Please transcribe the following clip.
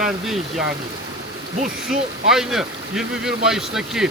Yerdeyiz yani. Bu su aynı 21 Mayıs'taki.